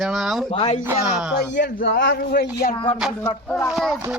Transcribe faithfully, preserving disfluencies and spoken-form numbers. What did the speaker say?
જણા આવો. ભાઈ યાર, આપણે યાર જવાનું હોય યાર, ફટફટ ખટકો રાખો.